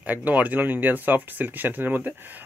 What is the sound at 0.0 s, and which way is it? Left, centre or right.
Speech, right.